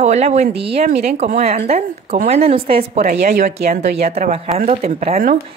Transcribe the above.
Hola, buen día. Miren cómo andan. ¿Cómo andan ustedes por allá? Yo aquí ando ya trabajando temprano.